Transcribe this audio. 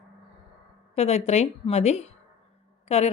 അപ്പോൾ ഇത് ഇത്രയും മതി. കറി.